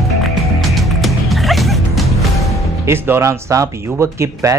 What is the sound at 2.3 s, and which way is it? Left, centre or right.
Music, left.